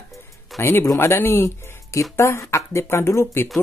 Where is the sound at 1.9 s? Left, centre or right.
Left.